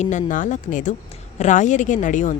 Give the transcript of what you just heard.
ಇನ್ನು ನಾಲ್ಕನೇದು ರಾಯರಿಗೆ ನಡೆಯುವಂಥ.